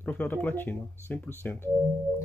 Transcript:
Troféu da platina, 100%.